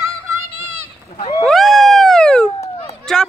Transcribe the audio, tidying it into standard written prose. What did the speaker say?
Woo! Drop.